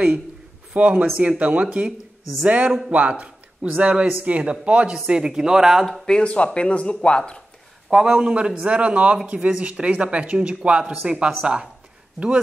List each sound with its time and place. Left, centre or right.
0.7 s speech: right; by 5.9 s centre
6.0 s speech: centre
7.9 s speech: centre